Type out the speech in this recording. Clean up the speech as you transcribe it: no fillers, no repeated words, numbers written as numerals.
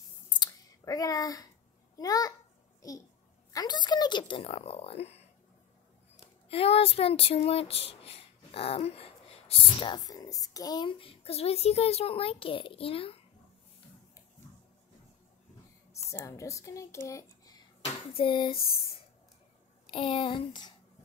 We're gonna, you know what? I'm just gonna get the normal one. I don't want to spend too much stuff in this game, because what if you guys don't like it, you know? So I'm just gonna get this, and